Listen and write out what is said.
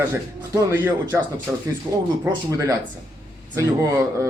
Каже, хто не є учасник старостинського округу, прошу видалятися. Це його.